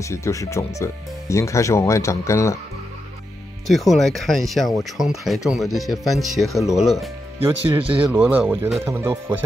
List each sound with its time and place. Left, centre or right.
0.0 s speech: centre
3.6 s speech: centre
7.3 s speech: right
8.0 s speech: centre